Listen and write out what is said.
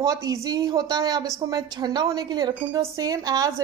बहुत इजी होता है। अब इसको मैं ठंडा होने के लिए रखूँगी और सेम एज।